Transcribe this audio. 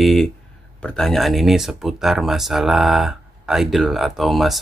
Pertanyaan ini seputar masalah idle atau